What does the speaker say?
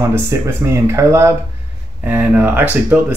To sit with me in Colab, and I actually built this.